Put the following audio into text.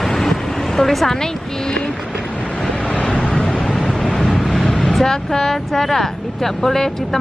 Tulisannya iki. Jaga jarak, tidak boleh di